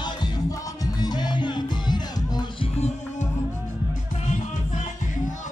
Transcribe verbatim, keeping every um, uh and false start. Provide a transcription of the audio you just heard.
Family, be there for you.